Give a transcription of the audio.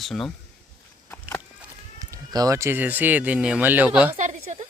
చేస్తున్నాం. కవర్ చేసేసి దీన్ని మళ్ళీ ఒక ఒకసారి తీసుకో.